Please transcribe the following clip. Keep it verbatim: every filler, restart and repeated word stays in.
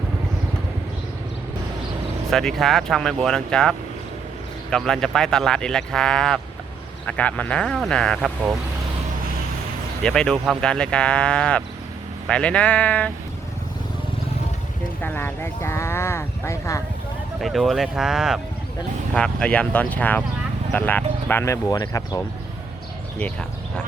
สวัสดีครับ ช่องแม่บัวนางจับ กำลังจะไปตลาดอีกแล้วครับ อากาศมันหนาวหนาครับผม เดี๋ยวไปดูพร้อมกันเลยครับ ไปเลยนะ ถึงตลาดแล้วจ้า ไปค่ะ ไปดูเลยครับ ผักอายามตอนเช้าตลาดบ้านแม่บัวนะครับผม นี่ครับผัก